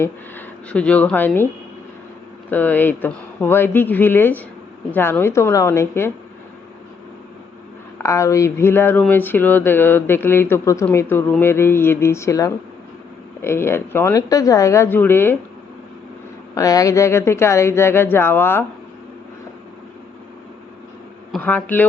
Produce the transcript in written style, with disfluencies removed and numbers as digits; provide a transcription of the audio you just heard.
সুযোগ হয়নি। তো এই তো বৈদিক ভিলেজ, জানোই তোমরা অনেকে। আর ওই ভিলা রুমে ছিল, দেখলেই তো প্রথমেই তো রুমের এই ইয়ে দিয়েছিলাম। এই আর কি, অনেকটা জায়গা জুড়ে, মানে এক জায়গা থেকে আরেক জায়গায় যাওয়া, হাঁটলেও।